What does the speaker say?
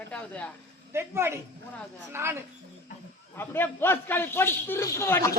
ரெண்டாவது dead body. மூணாவது நானு அப்படியே போஸ்ட் காலி போட்டு திருப்பு.